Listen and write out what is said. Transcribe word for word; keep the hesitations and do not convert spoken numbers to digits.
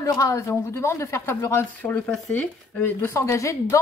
Rase, on vous demande de faire table rase sur le passé, euh, de s'engager dans